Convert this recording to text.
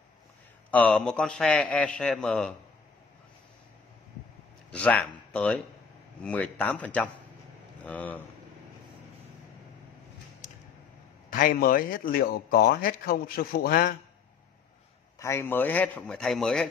Ở một con xe ECM giảm tới 18%. Thay mới hết liệu có hết không sư phụ ha? Thay mới hết, phải thay mới hết.